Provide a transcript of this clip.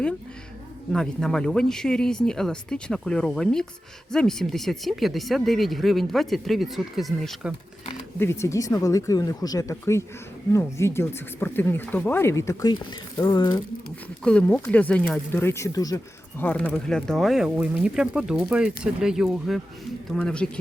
Навіть намальовані ще й різні, еластична, кольорова мікс, замість 77 – 59 гривень, 23% знижка. Дивіться, дійсно великий у них уже такий, ну, відділ цих спортивних товарів і такий килимок для занять, до речі, дуже гарно виглядає. Ой, мені прям подобається для йоги. То в мене вже